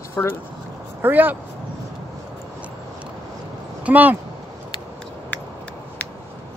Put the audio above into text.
Hurry up. Come on.